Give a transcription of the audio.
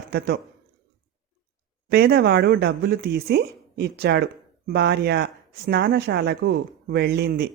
భర్తతో. పేదవాడు డబ్బులు తీసి ఇచ్చాడు. భార్య స్నానశాలకు వెళ్ళింది.